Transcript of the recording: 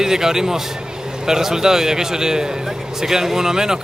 De que abrimos el resultado y de que ellos se quedan con uno menos.